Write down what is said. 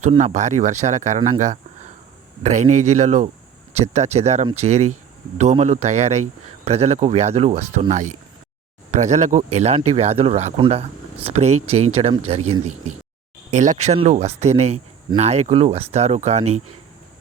వస్తున్న భారీ వర్షాల కారణంగా డ్రైనేజీలలో చెత్త చెదారం చేరి దోమలు తయారై ప్రజలకు వ్యాధులు వస్తున్నాయి. ప్రజలకు ఎలాంటి వ్యాధులు రాకుండా స్ప్రే చేయించడం జరిగింది. ఎలక్షన్లు వస్తేనే నాయకులు వస్తారు కానీ.